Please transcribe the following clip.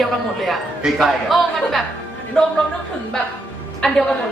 ดียวกันหมดเลยอะ ใกล้ๆกัน โอ้มันแบบดมเรานึกถึงแบบอันเดียวกันหมด.